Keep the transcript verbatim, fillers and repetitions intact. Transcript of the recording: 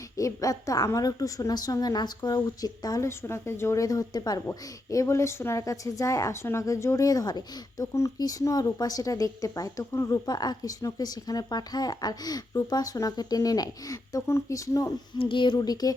এবার তো আমারও একটু সোনার সঙ্গে নাচ করা উচিত, তাহলে সোনাকে জড়িয়ে ধরতে পারবো। এ বলে সোনার কাছে যায় আর সোনাকে জড়িয়ে ধরে। তখন কৃষ্ণ আর রূপা সেটা দেখতে পায়। তখন রূপা আর কৃষ্ণকে সেখানে পাঠায় আর রূপা সোনাকে টেনে নেয়। তখন কৃষ্ণ গিয়ে রুডিকে।